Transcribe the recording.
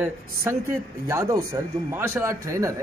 संकेत यादव सर, जो martial art trainer है।